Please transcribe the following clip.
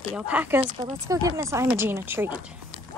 The alpacas, but let's go give Miss Imogene a treat.